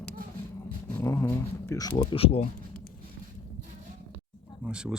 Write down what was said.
Ага, пішло, пішло. Ось.